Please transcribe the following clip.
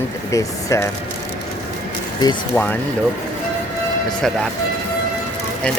This one, look, masarap. And